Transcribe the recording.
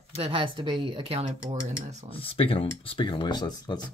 That has to be accounted for in this one. Speaking of which, let's.